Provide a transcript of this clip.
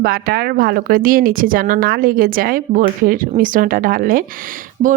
Butter ভালো করে দিয়ে নিচ্ছি যেন না লেগে যায় বরফির মিশ্রণটা ঢাললে।